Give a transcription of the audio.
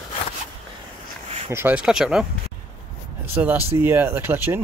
I'm gonna try this clutch out now. So that's the clutch in.